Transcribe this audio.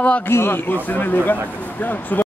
की। होलसेल में लेगा। सुबह।